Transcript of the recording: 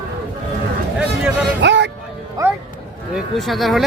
21,000 হলে।